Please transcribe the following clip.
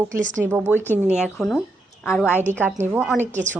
বুক list নিব, বই কিনিনি এখনও, আরও আইডি কার্ড নিব, অনেক কিছু।